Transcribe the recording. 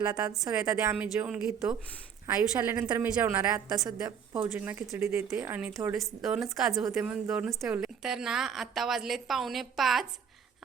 आता सगळ्यात आधी आम्ही जेवून घेतो. आयुष आल्यानंतर मी जेवणार आहे. आत्ता सध्या फौजींना खिचडी देते आणि थोडेच दोनच काजू होते म्हणून दोनच ठेवले. तर ना आत्ता वाजलेत 4:45.